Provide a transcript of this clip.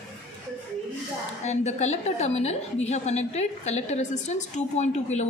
And the collector terminal, we have connected collector resistance 2.2 kilo.